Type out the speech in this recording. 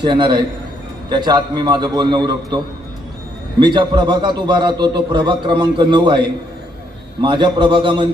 येणार आहेत, त्याच्या आत मी माझं बोलणं उरकतो. मी ज्या प्रभागात उभा राहतो तो प्रभाग क्रमांक 9 आहे. माझ्या प्रभागामध्ये.